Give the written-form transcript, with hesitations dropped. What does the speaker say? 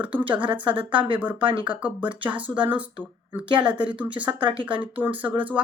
तर तुमच्या घरात साधं तांबेभर पाणी का कपभर चहा सुद्धा नसतो आणि केला तरी तुमचे 17 ठिकाणी तोंड सगळंच.